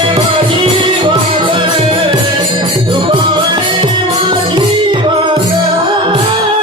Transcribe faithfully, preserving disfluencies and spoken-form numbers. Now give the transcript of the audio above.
माझी वाट, तुका म्हणे माझी वाट.